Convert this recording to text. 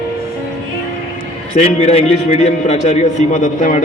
Saint Mira English medium प्राचार्य सीमा Datta madam.